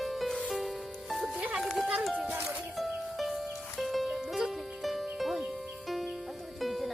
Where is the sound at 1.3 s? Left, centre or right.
Right.